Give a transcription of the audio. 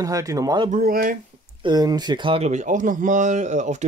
Halt die normale Blu-ray. In 4K glaube ich auch nochmal. Auf